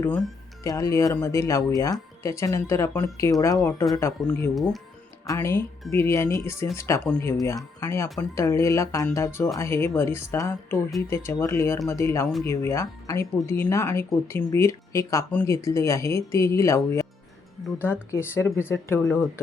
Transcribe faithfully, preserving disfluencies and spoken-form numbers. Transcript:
त्या लेअरमध्ये लावूया. त्याच्यानंतर आपण केवडा वॉटर टाकून घेऊ आणि बिर्याणी इसेन्स टाकून घेऊया आणि आपण तळलेला कांदा जो आहे बरिस्ता, तोही त्याच्यावर लेअरमध्ये लावून घेऊया आणि पुदिना आणि कोथिंबीर हे कापून घेतले आहे, तेही लावूया. दुधात केशर भिजत ठेवलं होतं.